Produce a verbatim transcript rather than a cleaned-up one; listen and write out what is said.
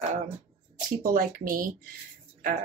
um, people like me. Uh,